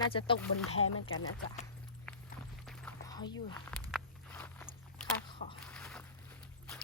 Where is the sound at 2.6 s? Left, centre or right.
Centre.